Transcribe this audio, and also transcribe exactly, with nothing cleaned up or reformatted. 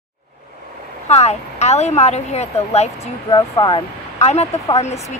Hi, Ali Amato here at the Life Do Grow Farm. I'm at the farm this week.